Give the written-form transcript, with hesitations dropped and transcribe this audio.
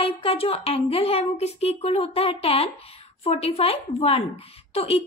का जो एंगल है वो किसके इक्वल होता है, tan 45 1। तो।